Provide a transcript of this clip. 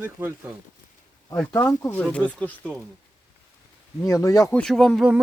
В альтанку. Що Альтанку вибрати? безкоштовно. Ні, ну я хочу вам.